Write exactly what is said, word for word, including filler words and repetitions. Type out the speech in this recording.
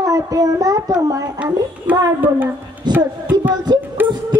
ভয় পেও না, তোমায় আমি মারবো না, সত্যি বলছি কুস্তি।